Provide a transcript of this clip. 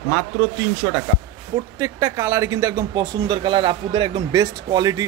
মাত্র 300 টাকা। প্রত্যেকটা কালারই কিন্তু একদম পছন্দের কালার, আপুদের একদম বেস্ট কোয়ালিটি।